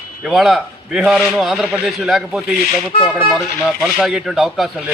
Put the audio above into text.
ఇవాళ బీహారును ఆంధ్రప్రదేశ్ లేకపోతే ఈ ప్రభుత్వం అక్కడ కొనసాగేటువంటి అవకాశం లేదు.